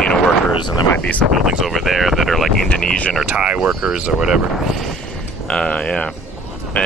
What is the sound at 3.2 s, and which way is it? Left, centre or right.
Speech, centre.